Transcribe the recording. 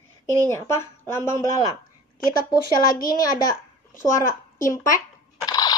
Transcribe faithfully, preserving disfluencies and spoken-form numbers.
Ininya apa? Lambang belalang. Kita push lagi, ini ada suara impact.